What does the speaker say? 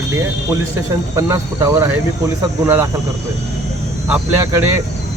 आहे. Police station 50 फुटावर आहे. मी पोलिसात गुन्हा दाखल करतोय. आपल्याकडे.